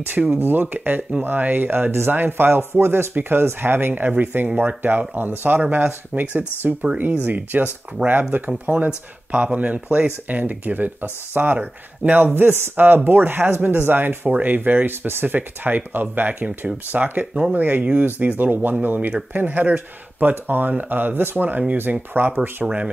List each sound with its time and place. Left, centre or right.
0.3 s speech: right
11.5 s speech: right
12.4 s speech: right
22.2 s speech: right
22.6 s speech: centre